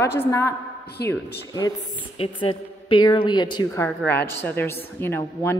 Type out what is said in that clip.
Garage is not huge. It's a barely a two-car garage. So there's, you know, one